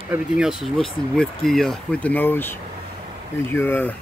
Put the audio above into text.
Everything else is listed with the nose. Here's your